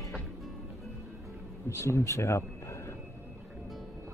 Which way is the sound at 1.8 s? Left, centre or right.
Left.